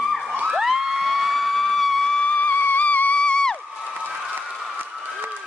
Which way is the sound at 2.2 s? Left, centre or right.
Left.